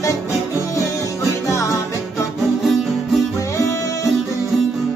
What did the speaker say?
Ven conmigo y dame tu amor. Vuelve.